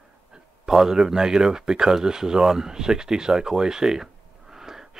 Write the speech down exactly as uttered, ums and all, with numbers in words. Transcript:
Positive, negative, because this is on sixty cycle A C.